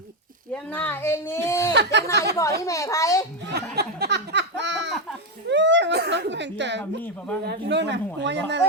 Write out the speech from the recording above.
เถียงหน้าเองนี่เถียงหน้าอีพ่ออีแม่ไผ มีประมาณ นู่นน่ะหัวยังนั่น